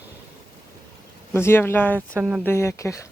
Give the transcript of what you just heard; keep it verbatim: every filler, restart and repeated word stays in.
З'являється на деяких.